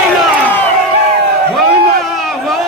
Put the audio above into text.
Govinda.